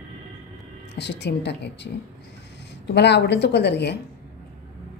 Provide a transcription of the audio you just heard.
असे थेंब टाकायचे. तुम्हाला आवडेल तो कलर घ्या.